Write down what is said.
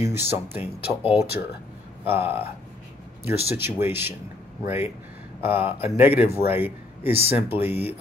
Do something to alter your situation, right? A negative right is simply